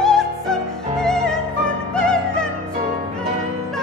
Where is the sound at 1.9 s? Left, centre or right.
Centre.